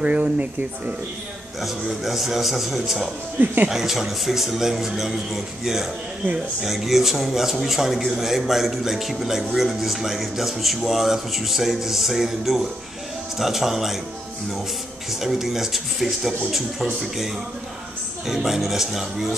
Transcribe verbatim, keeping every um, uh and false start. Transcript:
Real niggas is. That's real. That's that's, that's hood talk. I ain't trying to fix the language, and I'm just going, yeah. Yeah. Yeah, get to them. That's what we trying to get everybody to do. Like, keep it like real and just like, if that's what you are, that's what you say, just say it and do it. Stop trying to like, you know, because everything that's too fixed up or too perfect ain't, everybody know that's not real.